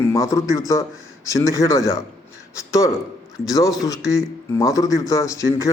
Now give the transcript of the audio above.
मातृतीर्थ, सिंदखेड राजा. स्थळ: जिजाऊ सृष्टी मातृतीर्थ, सिंदखेड.